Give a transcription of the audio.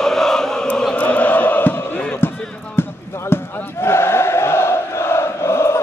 No ale.